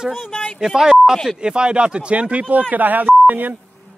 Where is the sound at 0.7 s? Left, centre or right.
Centre; by 2.4 s right.